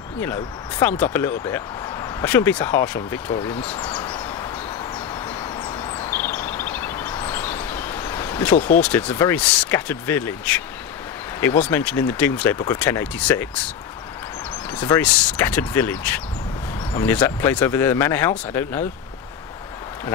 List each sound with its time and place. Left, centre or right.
0.2 s speech: centre
3.3 s speech: centre
3.6 s a sound: centre
11.4 s speech: centre
14.7 s speech: centre